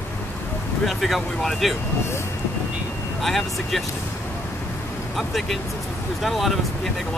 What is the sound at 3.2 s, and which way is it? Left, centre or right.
Speech, centre.